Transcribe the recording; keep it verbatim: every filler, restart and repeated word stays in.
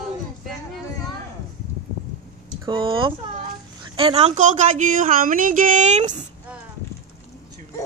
Batman socks. Cool. And Uncle got you how many games? Um,